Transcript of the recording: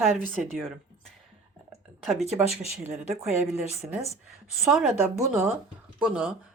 Servis ediyorum. Tabii ki başka şeyleri de koyabilirsiniz. Sonra da bunu